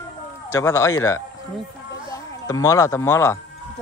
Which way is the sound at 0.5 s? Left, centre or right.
Centre.